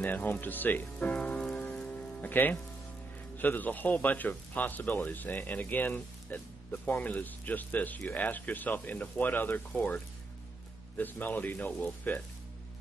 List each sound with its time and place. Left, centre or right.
0.0 s a man's voice: left
0.9 s rain on surface: centre
3.3 s a man's voice: left